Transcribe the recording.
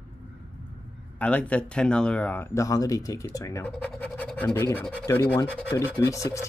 I like the $10, the holiday tickets right now. I'm digging them. 31, 33, 16.